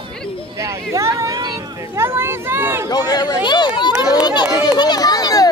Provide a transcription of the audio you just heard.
Go, Lizzie! Go, Lizzie! Go, Aaron, go! Get in there!